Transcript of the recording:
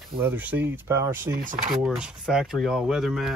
Leather seats, power seats, of course, factory all-weather mat.